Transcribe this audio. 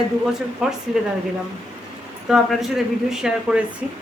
2 বছর পর শ্রীলেদার গেলাম। তো আপনাদের সাথে ভিডিও শেয়ার করেছি।